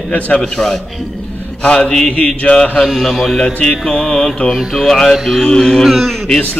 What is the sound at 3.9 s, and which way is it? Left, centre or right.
Mantra, left.